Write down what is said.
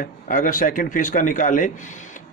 अगर second phase का निकाले।